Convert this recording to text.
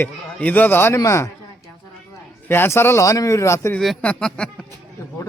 ಇದು ಅದ ನಿಮ್ಮ ಕ್ಯಾನ್ಸರ್ ಅಲ್ಲ ನಿಮ್ಮ ಇವ್ರು ರಾತ್ರಿ ಇದು.